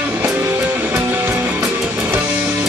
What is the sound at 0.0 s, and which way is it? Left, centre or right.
Music, right.